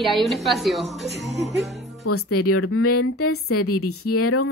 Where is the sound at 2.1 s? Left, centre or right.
Left.